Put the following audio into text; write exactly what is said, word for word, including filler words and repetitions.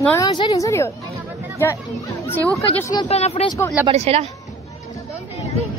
No, no, en serio, en serio. Ya, si busca "yo soy el pana fresco", le aparecerá.